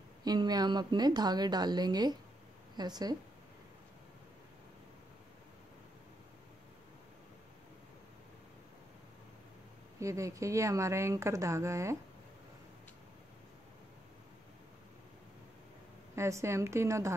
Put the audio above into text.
इनमें हम अपने धागे डाल लेंगे ऐसे। ये देखिए, ये हमारा एंकर धागा है। ऐसे हम तीनों धागे।